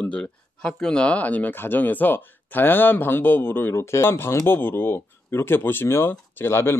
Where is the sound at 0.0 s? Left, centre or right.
Centre.